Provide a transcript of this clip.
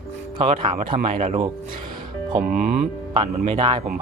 เขาก็ถามว่าทำไมล่ะลูก ผมปั่นมันไม่ได้ผม